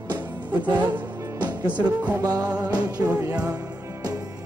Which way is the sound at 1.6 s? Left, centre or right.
Centre.